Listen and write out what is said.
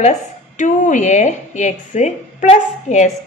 Plus 2ax plus a.